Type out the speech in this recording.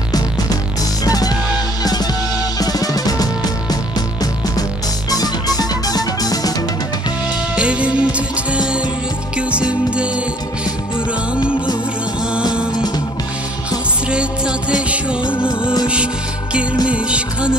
Evim tüter gözümde buram buram, hasret ateş olmuş girmiş kanıma.